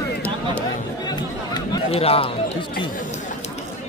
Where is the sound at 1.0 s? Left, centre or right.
Centre.